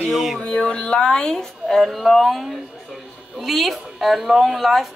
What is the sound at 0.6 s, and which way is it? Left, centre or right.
Speech, centre.